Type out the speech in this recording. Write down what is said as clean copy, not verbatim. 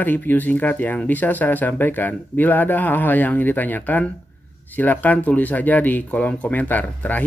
Review singkat yang bisa saya sampaikan. Bila ada hal-hal yang ingin ditanyakan, silakan tulis saja di kolom komentar. Terakhir.